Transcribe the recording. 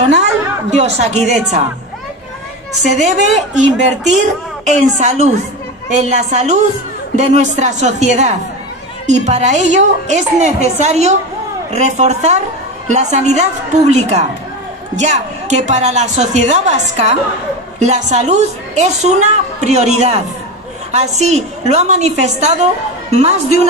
De Osakidetza. Se debe invertir en salud, en la salud de nuestra sociedad, y para ello es necesario reforzar la sanidad pública, ya que para la sociedad vasca la salud es una prioridad. Así lo ha manifestado más de una